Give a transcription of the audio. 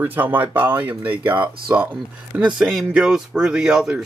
Every time I buy them, they got something. And the same goes for the other